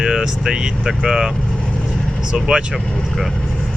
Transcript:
Стоїть така собача будка.